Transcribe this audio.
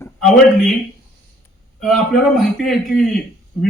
आवडली. आपल्याला माहिती आहे की.